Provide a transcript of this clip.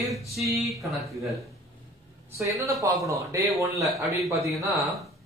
பயிற்சி கணக்குகள். சோ என்னென்ன பார்க்கணும் டே 1ல அப்படின்னு பாத்தீங்கன்னா,